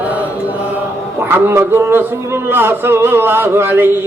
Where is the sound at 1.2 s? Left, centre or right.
Right.